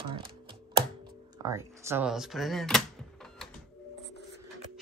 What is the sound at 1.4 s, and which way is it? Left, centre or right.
Speech, centre.